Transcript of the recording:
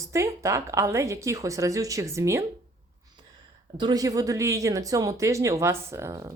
Так, але якихось разючих змін, дорогі водолії, на цьому тижні у вас.